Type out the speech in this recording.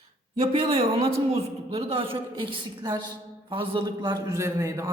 Yapıya dayalı anlatım bozuklukları daha çok eksikler, fazlalıklar üzerineydi.